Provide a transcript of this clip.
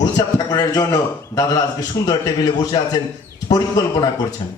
গুরুচাঁদ ঠাকুরের জন্য দাদারা আজকে সুন্দর টেবিলে বসে আছেন, পরিকল্পনা করছেন।